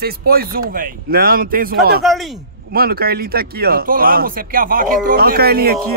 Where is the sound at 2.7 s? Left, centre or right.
Right.